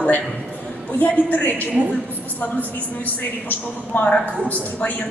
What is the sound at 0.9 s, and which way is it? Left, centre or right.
Speech, left.